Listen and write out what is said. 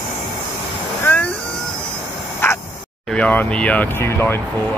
Here we are on the queue line for